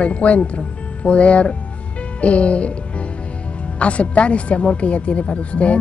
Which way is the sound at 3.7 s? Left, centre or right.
Left.